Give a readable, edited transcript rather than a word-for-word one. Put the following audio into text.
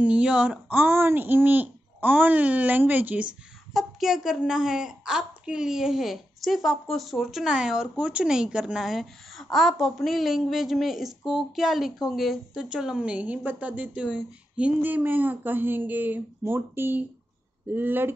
Your own languages. अब क्या करना है, आपके लिए है, सिर्फ आपको सोचना है और कुछ नहीं करना है। आप अपनी लैंग्वेज में इसको क्या लिखोगे, तो चलो मैं ही बता देती हूँ। हिंदी में कहेंगे मोटी लड़की।